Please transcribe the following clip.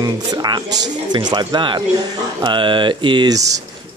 Apps, things like that, is